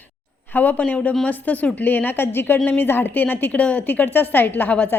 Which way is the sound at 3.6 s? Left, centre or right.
Left.